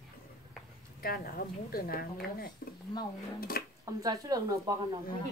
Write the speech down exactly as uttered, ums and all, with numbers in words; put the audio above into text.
การเอาหมูตื่นนางเนี้ยเนี่ย เมา อำใจช่วยเหลือเนอะปอกันเนาะ.